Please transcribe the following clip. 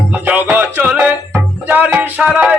জগৎ চলে যার ইশারায়।